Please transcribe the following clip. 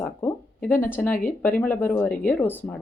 ಸಾಕು. ಇದನ್ನು ಚೆನ್ನಾಗಿ ಪರಿಮಳ ಬರುವವರೆಗೆ ರೋಸ್ಟ್ ಮಾಡಿ.